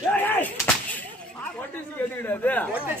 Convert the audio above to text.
What is?